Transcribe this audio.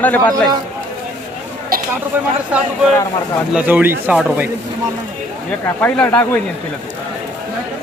60 रुपये मात्र, 60 रुपये. बदला जवळी 60 रुपये. एक पहिला डाग होईल तिला.